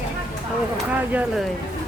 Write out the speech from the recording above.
โอ้กับข้าวเยอะเลย